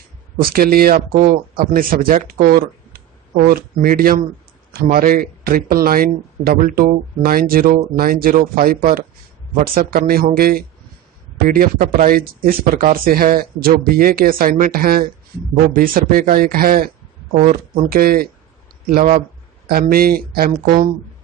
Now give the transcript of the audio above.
उसके लिए आपको अपने सब्जेक्ट को और मीडियम हमारे 9992290905 पर व्हाट्सएप करने होंगे। पीडीएफ का प्राइस इस प्रकार से है, जो बीए के असाइनमेंट हैं वो 20 रुपये का एक है और उनके अलावा एमए, एमकॉम।